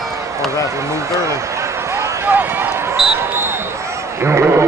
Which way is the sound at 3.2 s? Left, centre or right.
Right.